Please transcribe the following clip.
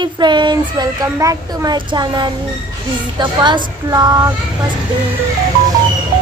Friends, welcome back to my channel. This is the first vlog, first day.